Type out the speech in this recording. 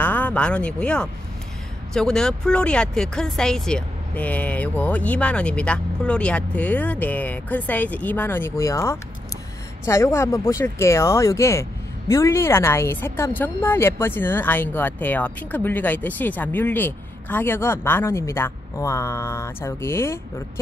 만원이고요. 저거는 플로리아트 큰 사이즈. 네, 요거 2만원입니다. 플로리아트. 네, 큰 사이즈 2만원이고요. 자, 요거 한번 보실게요. 요게 뮬리란 아이. 색감 정말 예뻐지는 아이인 것 같아요. 핑크 뮬리가 있듯이. 자, 뮬리. 가격은 만원입니다. 와, 자, 여기 요렇게.